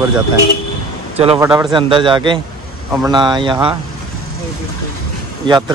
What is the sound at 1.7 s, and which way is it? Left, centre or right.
Speech, centre.